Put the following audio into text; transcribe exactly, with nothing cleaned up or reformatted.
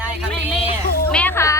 แม่คะ